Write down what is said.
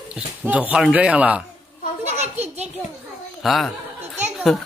你都画成这样了？那个姐姐给我画。啊？姐姐给我。